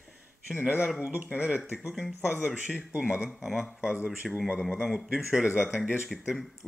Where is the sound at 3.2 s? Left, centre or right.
Centre.